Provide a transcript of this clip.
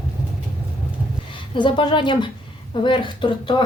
За бажанням верх торта.